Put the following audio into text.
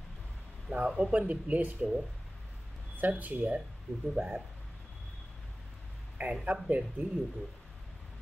Now open the Play Store, search here YouTube app and update the YouTube.